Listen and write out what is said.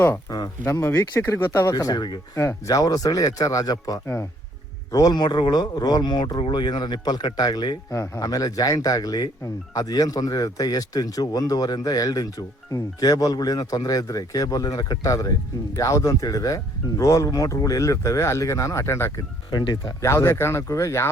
ನಮ್ಮ ವೀಕ್ಷಕರಿಗೆ ಗೊತ್ತಾಗಬೇಕಲ್ಲ. ವೀಕ್ಷಕರಿಗೆ. ಜಾವರಸಳ್ಳಿ HR Rajappa. Roll ಮೋಟ್ರುಗಳು ಏನಾರ ನಿಪ್ಪಲ್ ಕಟ್ ಆಗ್ಲಿ, ಆಮೇಲೆ ಜಾಯಿಂಟ್ ಆಗ್ಲಿ, ಅದು ಏನ್ ತೊಂದರೆ ಇರುತ್ತೆ, ಎಷ್ಟು ಇಂಚು, 1.5ರಿಂದ 2 ಇಂಚು. ಕೇಬಲ್ಗಳು ಏನೋ ತೊಂದರೆ ಇದ್ರೆ, ಕೇಬಲ್ ಏನಾರ ಕಟ್ಟಾದ್ರೆ ಯಾವ್ದು ಅಂತ ಹೇಳಿದ್ರೆ, ರೋಲ್ ಮೋಟ್ರುಗಳು ಎಲ್ಲಿರ್ತವೆ ಅಲ್ಲಿಗೆ ನಾನು ಅಟೆಂಡ್ ಹಾಕ್ತೀನಿ. ಖಂಡಿತ. ಯಾವುದೇ ಕಾರಣಕ್ಕೂ ಯಾವ.